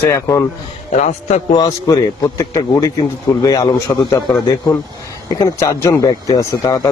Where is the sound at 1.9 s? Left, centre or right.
Left.